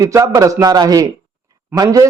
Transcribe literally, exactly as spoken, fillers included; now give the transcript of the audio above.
बरसणार आहे. म्हणजे.